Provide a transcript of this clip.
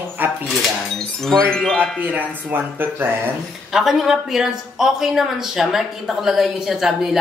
Appearance. For your appearance, 1 to 10. Akin yung appearance, okay naman siya. Makikita ko talaga yung sinasabi nila.